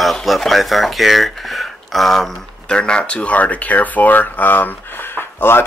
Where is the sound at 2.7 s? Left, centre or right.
Centre.